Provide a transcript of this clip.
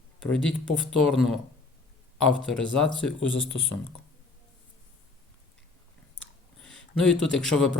Пройдіть повторну авторизацію у застосунку. Ну і тут, якщо ви